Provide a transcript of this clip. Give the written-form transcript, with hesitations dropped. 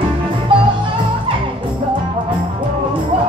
Oh, oh,